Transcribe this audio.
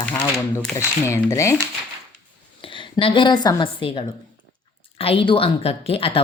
ಒಂದು ಪ್ರಶ್ನೆ ಅಂದರೆ ನಗರ ಸಮಸ್ಯೆಗಳು 5 ಅಂಕಕ್ಕೆ ಅಥವಾ.